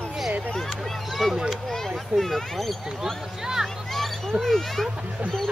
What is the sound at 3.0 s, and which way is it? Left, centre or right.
Speech, centre.